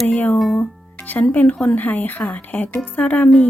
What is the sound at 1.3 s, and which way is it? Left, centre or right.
Speech, left.